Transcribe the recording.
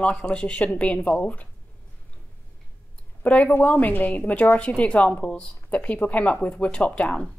Archaeologists shouldn't be involved. But overwhelmingly, the majority of the examples that people came up with were top-down.